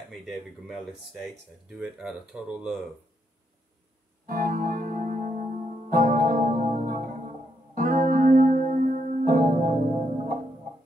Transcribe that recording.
Me, David Gomella states, I do it out of total love.